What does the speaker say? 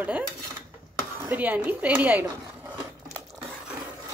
Biryani ready ஆகிடும்.